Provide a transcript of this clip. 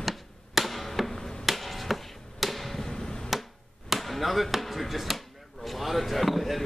Another thing too, just remember, a lot of times the head